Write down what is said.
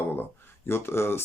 І от.